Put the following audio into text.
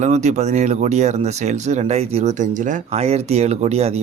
717 கோடியாக இருந்த சேல்ஸ் 2025இல் 1007 கோடியாக.